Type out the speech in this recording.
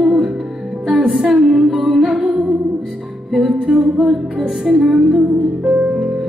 Dançando na luz, vi o teu barco acenando.